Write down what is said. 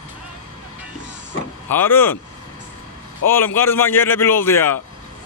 Harun. Oğlum karizman yerle bir oldu ya.